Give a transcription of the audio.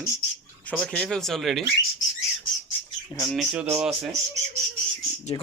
সবাই খেয়ে ফেলছে অলরেডি। এখানে নিচেও দেওয়া আছে। যে।